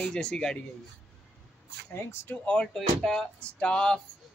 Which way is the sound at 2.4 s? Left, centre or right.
Centre.